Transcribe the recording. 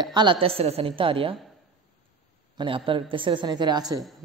Ha la tessera sanitaria? মানে আপনার tessera sanitaria আছে?